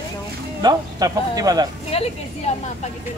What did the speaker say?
No, tampoco te iba a dar. Dígale que sí, mamá, para que te